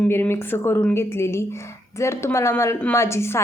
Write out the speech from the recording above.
Mix करून घेतलेली. जर तुम्हाला माझी.